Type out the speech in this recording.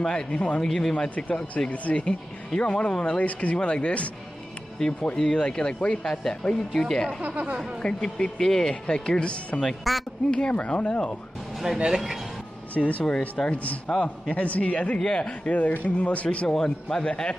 You want me to give you my TikTok so you can see? You're on one of them at least, because you went like this. You point, you're like, why you had that? Why you do that? Like you're just, I'm like, fucking camera. Oh no. Magnetic. See, this is where it starts. Oh, yeah, see, I think, yeah, you're the most recent one. My bad.